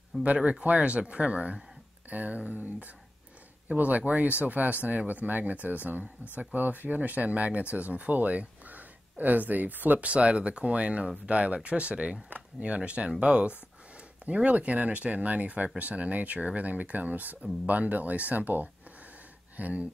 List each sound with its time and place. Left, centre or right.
0.4 s speech: right